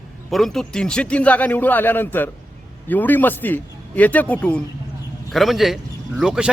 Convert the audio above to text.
परंतु 303 जागा निवडून आल्यानंतर एवढी मस्ती येते कुठून? खरं म्हणजे लोकशाही.